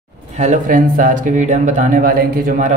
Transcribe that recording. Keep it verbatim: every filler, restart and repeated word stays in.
Hello friends, आज के video में बताने वाले हैं कि जो हमारा।